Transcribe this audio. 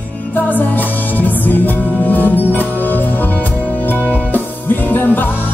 Az esti szív. Minden.